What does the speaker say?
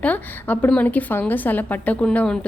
అప్పుడు మనకి ఫంగస్ అలా పట్టకుండా ఉంటుంది.